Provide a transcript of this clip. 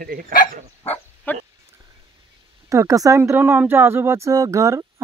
तर कसं आहे मित्रांनो, आमच्या आजोबाचं घर.